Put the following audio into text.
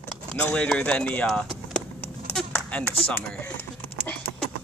No later than the end of summer.